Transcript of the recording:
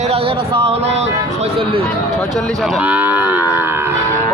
এটা চাওয়া হলো 46। 46,000।